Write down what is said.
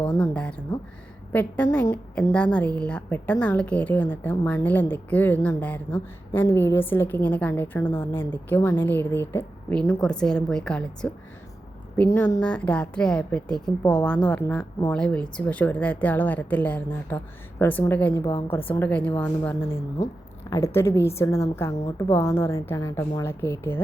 പോകുന്നുണ്ടായിരുന്നു. പെട്ടെന്ന് എന്താണെന്നറിയില്ല, പെട്ടെന്ന് ആൾ കയറി വന്നിട്ട് മണ്ണിൽ എന്തൊക്കെയോ എഴുതുന്നുണ്ടായിരുന്നു. ഞാൻ വീഡിയോസിലൊക്കെ ഇങ്ങനെ കണ്ടിട്ടുണ്ടെന്ന് പറഞ്ഞാൽ എന്തൊക്കെയോ മണ്ണിൽ എഴുതിയിട്ട് വീണ്ടും കുറച്ച് നേരം പോയി കളിച്ചു. പിന്നെ ഒന്ന് രാത്രി ആയപ്പോഴത്തേക്കും പോവാമെന്ന് പറഞ്ഞ മോളെ വിളിച്ചു. പക്ഷെ ഒരു തരത്തിൽ ആൾ വരത്തില്ലായിരുന്നു കേട്ടോ. കുറച്ചും കൂടെ കഴിഞ്ഞ് പോകാം, കുറച്ചും കൂടെ കഴിഞ്ഞ് പോകാമെന്ന് പറഞ്ഞ് നിന്നു. അടുത്തൊരു ബീച്ചുണ്ട്, നമുക്ക് അങ്ങോട്ട് പോകാമെന്ന് പറഞ്ഞിട്ടാണ് കേട്ടോ മോളെ കയറ്റിയത്.